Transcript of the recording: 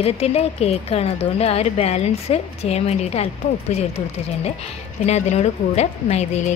മധുരത്തിന്റെ കേക്കാണ്, അതുകൊണ്ട് ആ ഒരു ബാലൻസ് ചെയ്യാൻ വേണ്ടിയിട്ട് അല്പം ഉപ്പ് ചേർത്ത് കൊടുത്തിട്ടുണ്ട്. പിന്നെ അതിനോട് കൂടെ മൈദയിലേക്ക്.